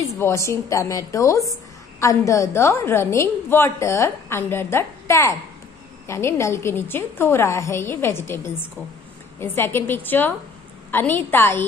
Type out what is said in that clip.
Is washing tomatoes under the running water under the tap, यानी नल के नीचे धो रहा है ये वेजिटेबल्स को। In second picture, Anita.